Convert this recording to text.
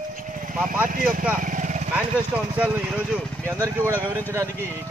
మా పార్టీ యొక్క మేనిఫెస్టో అంశాలను ఈరోజు మీ అందరికీ కూడా వివరించడానికి.